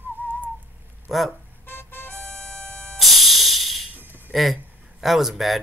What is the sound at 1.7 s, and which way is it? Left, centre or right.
Music, left.